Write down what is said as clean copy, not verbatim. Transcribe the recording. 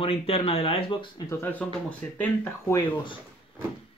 Interna de la Xbox. En total son como 70 juegos.